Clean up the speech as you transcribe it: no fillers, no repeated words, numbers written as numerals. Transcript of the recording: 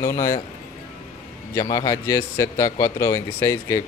Una Yamaha YZ426 que